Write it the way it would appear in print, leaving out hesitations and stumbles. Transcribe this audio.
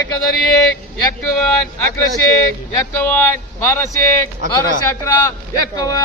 1001, 51, 1151, 1200, 1211, 51.